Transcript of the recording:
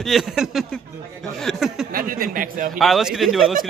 Yeah. Not than Mexo. All right, let's get into it. Let's get